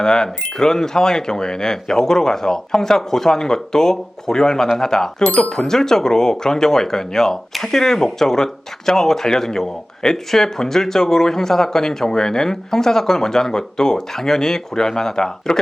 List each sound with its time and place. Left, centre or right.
0.0 s speech: left